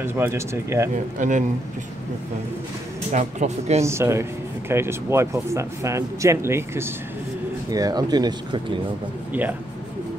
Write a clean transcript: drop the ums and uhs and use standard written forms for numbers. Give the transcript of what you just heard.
As well, just to, yeah. Yeah, and then just with the damp cloth again. So, okay, just wipe off that fan gently, because... Yeah, I'm doing this quickly, hold on. Yeah.